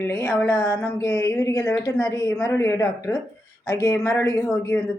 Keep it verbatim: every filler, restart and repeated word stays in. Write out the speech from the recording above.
ಅವಳ ನಮಗೆ ಇವರಿಗೆಲ್ಲ ವೆಟರ್ನರಿ ಮರಳಿಯ ಡಾಕ್ಟ್ರು. ಹಾಗೆ ಮರಳಿಗೆ ಹೋಗಿ ಒಂದು.